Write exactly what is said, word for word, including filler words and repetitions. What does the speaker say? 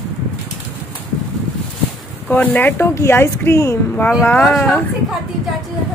Cornetto की ice cream, वाह वाह। से खाती हूँ चाची।